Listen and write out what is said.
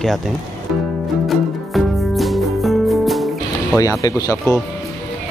के आते हैं। और यहाँ पे कुछ आपको।